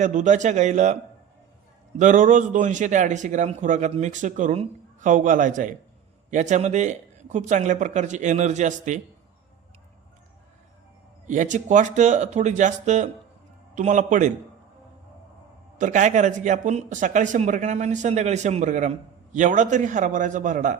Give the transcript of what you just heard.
दुधाच्या गाईला दररोज 200 ते 250 ग्रॅम खुराकात मिक्स करून खाऊ घालायचं आहे. याच्यामध्ये खूप चांगल्या प्रकारची एनर्जी असते. याची कॉस्ट थोडी जास्त तुम्हाला पडेल. तर काय करायचं की आपण सकाळी 100 ग्रॅम आणि संध्याकाळी 100 ग्रॅम एवढा तरी हरभऱ्याचा भरडा.